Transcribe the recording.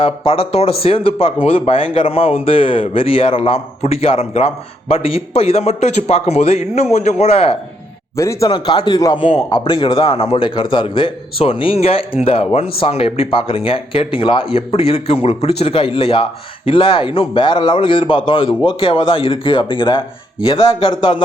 படத்தோட சேர்ந்து பார்க்கும்போது பயங்கரமாக வந்து வெறி ஏறலாம், பிடிக்க ஆரம்பிக்கலாம். பட் இப்போ இதை மட்டும் வச்சு பார்க்கும்போது இன்னும் கொஞ்சம் கூட வெறித்தனம் காட்டியிருக்கலாமோ அப்படிங்கிறது தான் நம்மளுடைய கருத்தாக இருக்குது. ஸோ நீங்கள் இந்த ஒன் சாங்கை எப்படி பார்க்குறீங்க? கேட்டிங்களா? எப்படி இருக்குது? உங்களுக்கு பிடிச்சிருக்கா இல்லையா? இல்லை இன்னும் வேறு லெவலுக்கு எதிர்பார்த்தோம், இது ஓகேவாக தான் இருக்குது அப்படிங்கிற எதா கருத்தாக இருந்தாலும்.